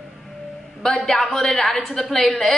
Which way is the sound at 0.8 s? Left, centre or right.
Centre.